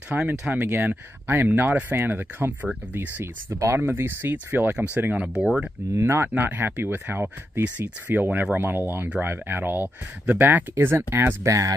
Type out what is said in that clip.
Time and time again, I am not a fan of the comfort of these seats. The bottom of these seats feel like I'm sitting on a board. Not happy with how these seats feel whenever I'm on a long drive at all. The back isn't as bad.